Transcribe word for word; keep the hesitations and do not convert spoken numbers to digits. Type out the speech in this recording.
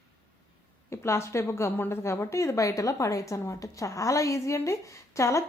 ఈ plastic type gum ఉండదు కాబట్టి ఇది బయటలా పడేయచ్చు అనమాట. చాలా ఈజీ అండి, చాలా.